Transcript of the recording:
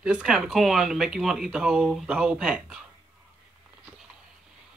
This kind of corn to make you want to eat the whole pack.